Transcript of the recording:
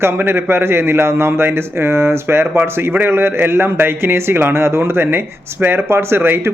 Company repair ചെയ്യുന്നില്ല. ഒന്നാമത് അതിന്റെ സ്പെയർ പാർട്സ് ഇവിടെയുള്ള എല്ലാം ഡൈക്കിൻ എസികളാണ്. അതുകൊണ്ട് തന്നെ spare parts rate